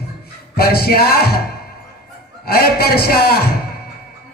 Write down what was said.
परश्या, अय परश्या.